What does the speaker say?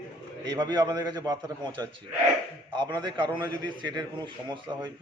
এইভাবেই আপনাদের কাছে বার্তাটা পৌঁছাচ্ছি। আপনাদের কারণে যদি সেটের কোনো সমস্যা হয়।